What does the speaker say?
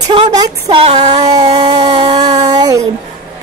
Till next time.